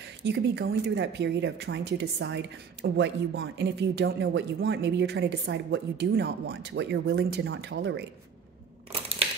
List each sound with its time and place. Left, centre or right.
0.2 s speech: right